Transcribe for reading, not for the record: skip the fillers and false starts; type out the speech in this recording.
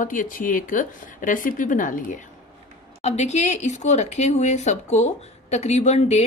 बहुत ही अच्छी एक रेसिपी बना ली है। अब देखिए इसको रखे हुए सबको तकरीबन 1.5